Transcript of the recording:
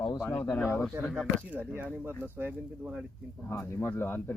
पाऊस नव्हता ना यावर्षी. कपाशी झाली आणि मधलं सोयाबीन बी 2, 2.5, 3 हा, हे म्हटलं अंतर.